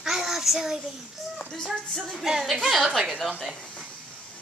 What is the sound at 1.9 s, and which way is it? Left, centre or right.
A woman's voice, centre.